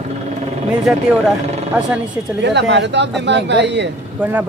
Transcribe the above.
मिल जाती है और आसानी से चले जाते हैं अपने घर, वरना।